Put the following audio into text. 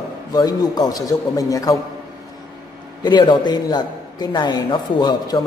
với nhu cầu sử dụng của mình hay không. Cái điều đầu tiên là cái này nó phù hợp cho.